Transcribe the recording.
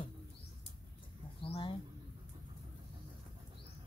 Xuống đây.